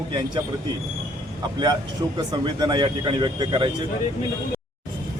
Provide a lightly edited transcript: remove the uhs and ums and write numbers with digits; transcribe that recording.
यांच्या प्रती आपल्या शोकसंवेदना या ठिकाणी व्यक्त करायचे.